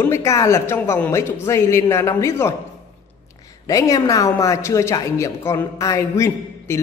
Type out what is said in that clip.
40k lật trong vòng mấy chục giây lên 5 lít rồi. Đấy, anh em nào mà chưa trải nghiệm con iWin thì